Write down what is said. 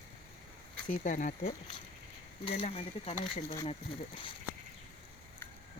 சீதா நாற்று. இதெல்லாம் வந்துட்டு கனவு செண்பக நாற்றுங்க. இது.